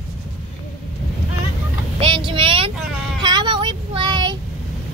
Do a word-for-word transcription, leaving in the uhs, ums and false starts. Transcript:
Benjamin, how about we play?